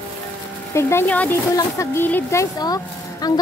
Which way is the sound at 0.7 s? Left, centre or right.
Centre.